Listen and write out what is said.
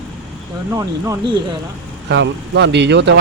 แต่นอนนี่นอนดีแท้ละ ครับ นอนดีอยู่แต่ว่า